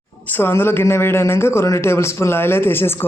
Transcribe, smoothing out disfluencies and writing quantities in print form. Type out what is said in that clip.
So అందులో గిన్నె వేడైనాక ఒక 2 టేబుల్ స్పూన్ల ఆయిల్ అయితే వేసేసుకోవాలి.